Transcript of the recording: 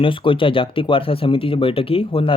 युनेस्कोच्या जागतिक वारसा समितीची बैठकही होणार.